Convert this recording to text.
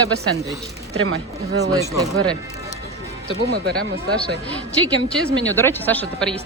Тебе сендвіч. Тримай. Великий, бери. Тому ми беремо з Сашею chicken cheese меню. До речі, Саша тепер їсть.